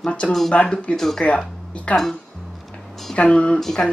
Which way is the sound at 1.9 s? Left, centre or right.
Left.